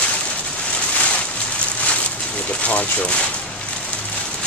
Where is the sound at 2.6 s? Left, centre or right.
Left.